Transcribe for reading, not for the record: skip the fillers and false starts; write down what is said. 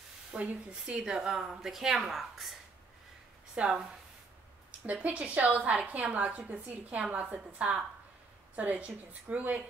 Where you can see the Camlocks. So the picture shows how the Camlocks, you can see the Camlocks at the top so that you can screw it.